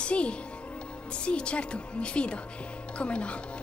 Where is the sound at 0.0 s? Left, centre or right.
Left.